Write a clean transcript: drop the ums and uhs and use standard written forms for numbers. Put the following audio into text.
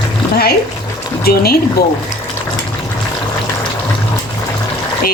ভাই জনির বউ।